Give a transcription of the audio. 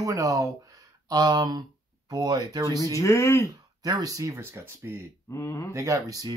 2-0. Boy, their receivers got speed. Mm-hmm. They got receivers.